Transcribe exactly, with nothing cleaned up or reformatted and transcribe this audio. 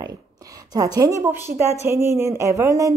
자, 제니 봅시다. 제니는 에버랜드.